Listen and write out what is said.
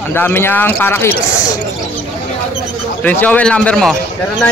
Ang dami niyang parakeets. Prince Joel, number mo?